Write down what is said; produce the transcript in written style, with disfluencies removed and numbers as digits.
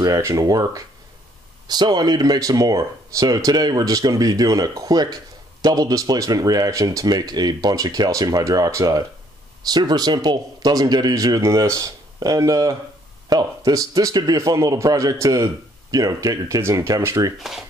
Reaction to work. So I need to make some more. So today we're just going to be doing a quick double displacement reaction to make a bunch of calcium hydroxide. Super simple, doesn't get easier than this. And hell, this could be a fun little project to, you know, get your kids into chemistry.